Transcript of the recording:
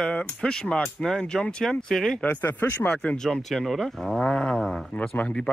Fischmarkt, ne, in Jomtien? Siri? Da ist der Fischmarkt in Jomtien, oder? Ah. Und was machen die